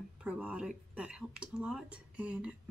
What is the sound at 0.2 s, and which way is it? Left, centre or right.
Speech, centre.